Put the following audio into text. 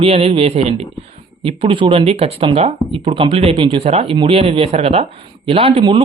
అనేది వేసేయండి. ఇప్పుడు చూడండి, ఖచ్చితంగా ఇప్పుడు కంప్లీట్ అయిపోయింది చూసారా. ఈ ముడి అనేది వేశారు కదా, ఇలాంటి ముళ్ళు.